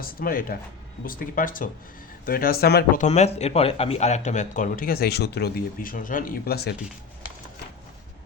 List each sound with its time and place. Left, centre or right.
0.0 s speech: left